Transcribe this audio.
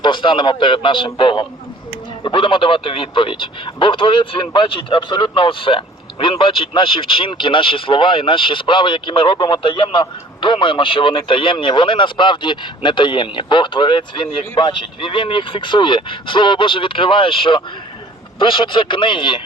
Повстанемо перед нашим Богом і будемо давати відповідь. Бог Творець, Він бачить абсолютно усе. Він бачить наші вчинки, наші слова і наші справи, які ми робимо таємно, думаємо, що вони таємні, вони насправді не таємні. Бог Творець, Він їх бачить, і Він їх фіксує. Слово Боже відкриває, що пишуться книги.